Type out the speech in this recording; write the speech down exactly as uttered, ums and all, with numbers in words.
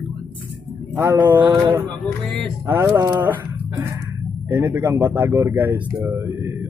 Halo. Halo. Ini tukang batagor guys tuh.